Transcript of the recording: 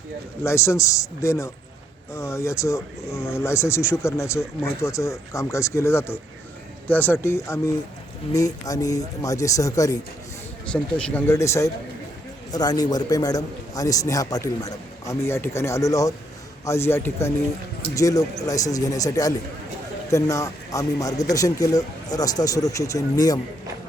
Licence देणं, याचं licence issue करण्याचं महत्त्वाचं कामकाज केलं जातं. त्यासाठी मी आणि माझे सहकारी संतोष गांगर्डे साहेब, राणी वरपे मॅडम आणि स्नेहा पाटील मॅडम, आम्ही या ठिकाणी आलेलो आहोत. आज या ठिकाणी जे लोक लायसन्स घेण्यासाठी आले त्यांना आम्ही मार्गदर्शन केलं, रस्ता सुरक्षेचे नियम.